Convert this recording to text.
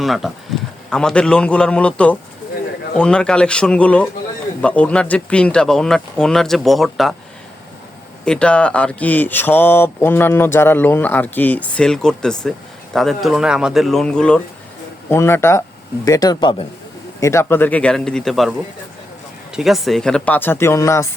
ওড়নাটা আমাদের লোনগুলোর মূলত ওড়নার কালেকশনগুলো বা ওড়নার যে প্রিন্টটা বা ওড়নার যে বহরটা, এটা আর কি সব অন্যান্য যারা লোন আর কি সেল করতেছে তাদের তুলনায় আমাদের লোনগুলোর ওড়নাটা বেটার পাবেন, এটা আপনাদেরকে গ্যারান্টি দিতে পারবো। ঠিক আছে, এখানে 5 হাতি ওড়না আছে।